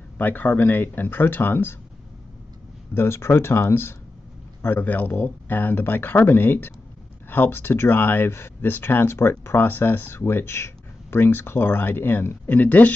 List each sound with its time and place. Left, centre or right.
0.2 s speech: left
2.9 s speech: left